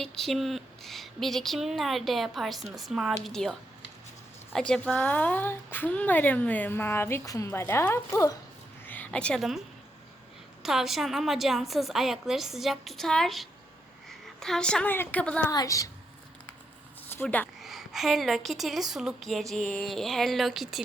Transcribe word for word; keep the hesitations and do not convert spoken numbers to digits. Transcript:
Kim birikim nerede yaparsınız? Mavi diyor. Acaba kumbara mı? Mavi kumbara bu. Açalım. Tavşan ama cansız, ayakları sıcak tutar. Tavşan ayakkabılar. Burada. Hello Kitty'li suluk yeri. Hello Kitty.